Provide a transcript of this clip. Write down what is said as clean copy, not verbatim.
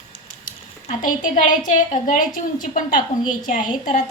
आता इथे गळ्याची उंची पण टाकून घ्यायची आहे. तर आता